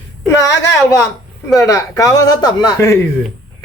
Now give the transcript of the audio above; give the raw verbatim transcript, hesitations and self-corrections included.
না খাই অ্যালবাম বেটা, খাওয়া যেতাম না। এই যে।